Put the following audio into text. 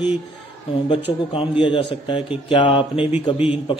बच्चों को काम दिया जा सकता है कि क्या आपने भी कभी इन।